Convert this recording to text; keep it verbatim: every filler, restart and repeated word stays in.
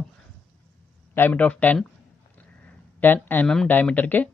Diameter of ten ten mm diameter के।